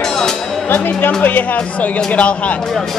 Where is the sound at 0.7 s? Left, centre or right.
Left.